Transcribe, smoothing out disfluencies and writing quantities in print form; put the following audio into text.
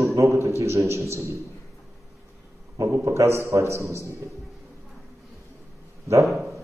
Много таких женщин сидит. Могу показывать пальцем, если хотите. Да?